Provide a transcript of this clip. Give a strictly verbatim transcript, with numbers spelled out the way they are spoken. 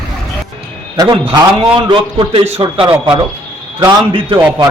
এখন ভাঙন রোধ করতে এই সরকার অপারগ, ত্রাণ দিতে অপারগ।